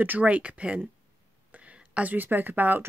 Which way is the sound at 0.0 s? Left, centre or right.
Right.